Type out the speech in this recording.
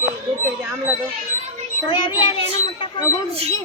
ಆಮ್ಲದು.